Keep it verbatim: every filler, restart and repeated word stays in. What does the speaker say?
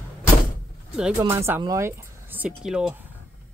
เหลืออีกประมาณ สามร้อยสิบ กิโล